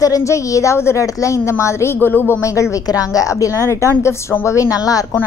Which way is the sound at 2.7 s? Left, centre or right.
Left.